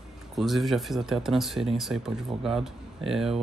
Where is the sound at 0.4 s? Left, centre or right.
Centre.